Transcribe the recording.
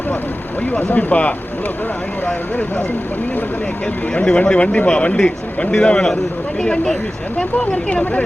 வண்டிப்பா. இவ்வளோ பேர் 500 1000 பேர் அசம்பிள் பண்ணீங்கன்றது என் கேள்வி. வண்டி வண்டி வண்டிப்பா, வண்டி வண்டி தான் வேணும். வண்டி வண்டி டெம்போ அங்க இருக்கு நம்ம.